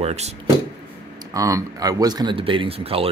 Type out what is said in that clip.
Works. I was kind of debating some colors.